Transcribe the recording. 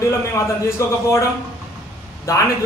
మేము అతను తీసుకోకపోవడం, దాన్ని.